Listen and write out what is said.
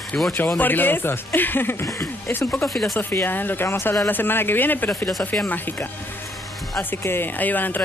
¿Y vos, chabón, de qué lado estás? Es un poco filosofía, ¿eh? Lo que vamos a hablar la semana que viene, pero filosofía mágica. Así que ahí van a entrar.